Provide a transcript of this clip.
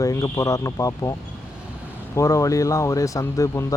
எங்கே போகிறாருன்னு பார்ப்போம். போகிற வழியெல்லாம் ஒரே சந்து பொந்தா.